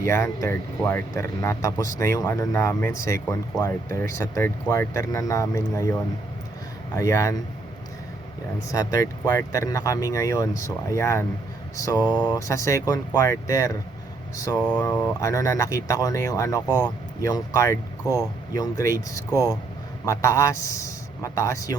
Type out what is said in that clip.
Ayan, third quarter na. Tapos na yung ano namin, second quarter. Sa third quarter na namin ngayon. Ayan. Yan, sa third quarter na kami ngayon. So, ayan. So, sa second quarter. So, ano na, nakita ko na yung ano ko, yung card ko, yung grades ko. Mataas. Mataas yung